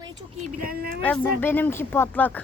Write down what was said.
Çok iyi bilenler varsa Ve bu benimki patlak.